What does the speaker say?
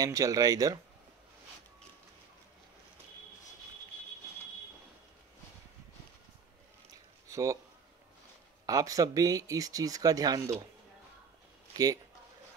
चल रहा है इधर। सो आप सब भी इस चीज़ का ध्यान दो कि।